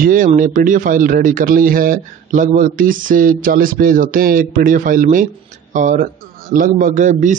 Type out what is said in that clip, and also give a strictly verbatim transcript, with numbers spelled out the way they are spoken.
ये हमने P D F file ready कर ली है। लगभग तीस से चालीस पेज होते हैं एक P D F file में और लगभग बीस।